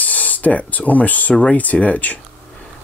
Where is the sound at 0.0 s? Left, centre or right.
Left.